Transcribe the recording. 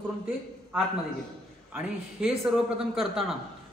करून ते आतमध्ये गेलं. आणि हे सर्वप्रथम करताना.